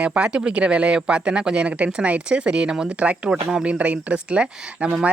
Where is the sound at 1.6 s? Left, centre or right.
Right.